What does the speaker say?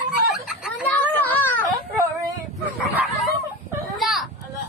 Wala. Rory. Wala.